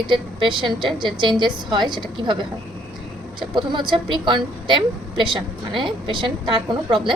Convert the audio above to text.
পেশেন্টের যে চেঞ্জেস হয় সেটা কিভাবে হয়? প্রথমে হচ্ছে প্রি কন্টেমপ্লেশন, মানে পেশেন্ট তার কোনো প্রবলেম।